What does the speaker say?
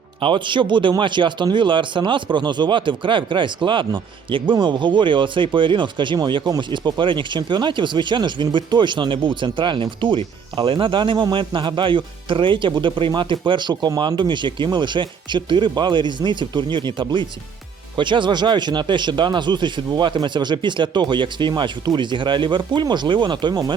А от що буде в матчі Астон Вілла Арсенал, спрогнозувати вкрай-вкрай складно. Якби ми обговорювали цей поєдинок, скажімо, в якомусь із попередніх чемпіонатів, звичайно ж, він би точно не був центральним в турі. Але на даний момент, нагадаю, третя буде приймати першу команду, між якими лише 4 бали різниці в турнірній таблиці. Хоча, зважаючи на те, що дана зустріч відбуватиметься вже після того, як свій матч в турі зіграє Ліверпуль, можливо, на той момент.